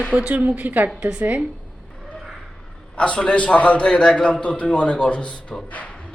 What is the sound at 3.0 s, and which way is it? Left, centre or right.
Speech, left.